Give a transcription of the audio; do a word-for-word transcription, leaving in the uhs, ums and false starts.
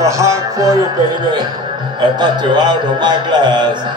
Hard for you, baby, but you're out of my glass.